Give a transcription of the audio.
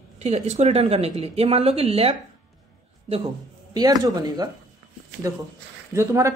ठीक है, इसको रिटर्न करने के लिए ये मान लो कि लेफ्ट, देखो पेयर जो बनेगा, देखो जो तुम्हारा।